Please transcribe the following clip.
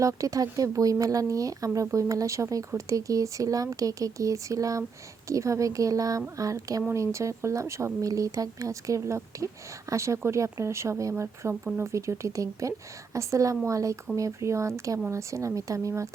ব্লগটি থাকবে বইমেলা নিয়ে। আমরা বইমেলা সবাই ঘুরতে গিয়েছিলাম, কে কে গিয়েছিলাম, কিভাবে গেলাম আর কেমন এনজয় করলাম সব মিলিয়েই থাকবে আজকের ব্লগটি। আশা করি আপনারা সবাই আমার সম্পূর্ণ ভিডিওটি দেখবেন। আসসালামু আলাইকুম এভরিওয়ান, কেমন আছেন? আমি তামিমা।